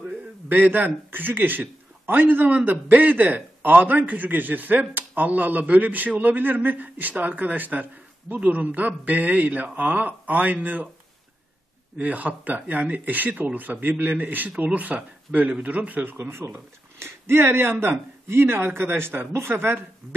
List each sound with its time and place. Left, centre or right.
0.0 s a man's voice: right
12.0 s a man's voice: right
16.2 s speech: right